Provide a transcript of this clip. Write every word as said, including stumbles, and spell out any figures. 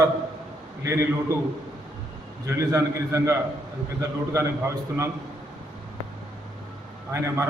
లేని లోటు జర్నలిజానికి నిజంగా అది పెద్ద లోటుగానే భావిస్తున్నాం. ఆయన మరణ.